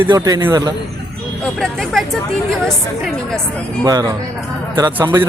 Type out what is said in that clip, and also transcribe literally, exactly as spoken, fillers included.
दिवस ट्रेनिंग झालं? अ, प्रत्येक बॅचचं तीन दिवस ट्रेनिंग असतं. बरं, तर आज संभाजी.